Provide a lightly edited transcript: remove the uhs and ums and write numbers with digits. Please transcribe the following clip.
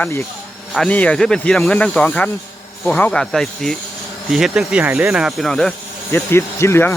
อีก อันนี้ก็คือเป็นสีน้ำเงินทั้งสองคัน พวกเขาก็ใส่สีที่เฮ็ดจังสีให้เลยนะครับพี่น้องเด้อเฮ็ดสีเหลือง